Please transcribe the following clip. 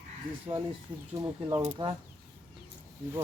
This one is সূর্যমুখী লঙ্কা।